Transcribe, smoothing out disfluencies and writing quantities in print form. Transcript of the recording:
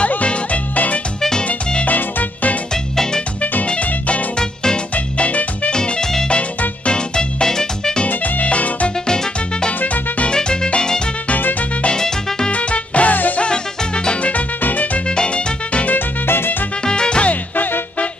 (no speech)